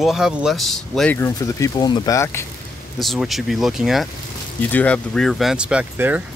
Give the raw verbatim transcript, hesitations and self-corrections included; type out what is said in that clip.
We'll have less legroom for the people in the back. This is what you'd be looking at. You do have the rear vents back there.